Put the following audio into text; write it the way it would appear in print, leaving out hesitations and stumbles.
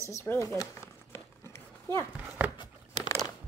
This is really good. Yeah.